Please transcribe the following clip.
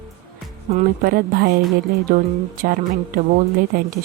मग मी परत बाहेर गेले, 2-4 मिनटं बोलले त्यांच्याशी.